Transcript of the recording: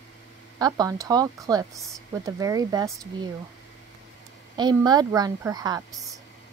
Up on tall cliffs with the very best view. A mud run, perhaps.